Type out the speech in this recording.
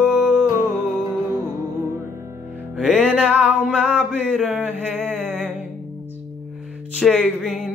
And now my bitter hands chafing.